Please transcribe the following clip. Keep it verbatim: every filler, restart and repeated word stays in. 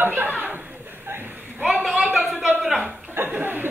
Anta, anteeksi, tötterä.